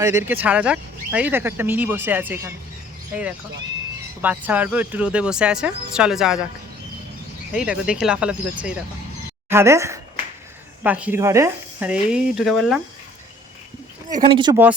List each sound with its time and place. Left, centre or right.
0.0 s speech: centre
7.5 s speech: centre
9.5 s speech: centre
14.2 s speech: right